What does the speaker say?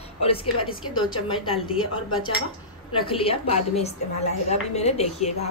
और इसके बाद इसके 2 चम्मच डाल दिए और बचा हुआ रख लिया, बाद में इस्तेमाल आएगा। अभी मैंने देखिएगा।